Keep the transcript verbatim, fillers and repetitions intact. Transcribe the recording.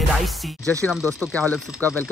Icy. जय श्री राम दोस्तों, क्या हाल है सबका, welcome.